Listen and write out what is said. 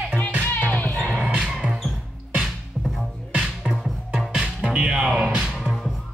Yo.